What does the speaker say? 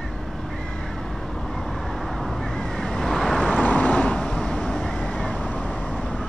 (no speech)